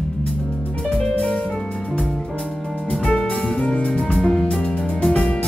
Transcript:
(no speech)